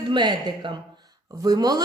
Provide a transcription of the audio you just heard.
Ведмедикам. Ви молодці.